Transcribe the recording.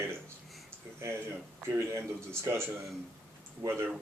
It is. And, you know, period, end of discussion, and whether